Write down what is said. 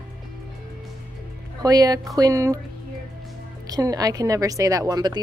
Hoya Quin, I can never say that one, but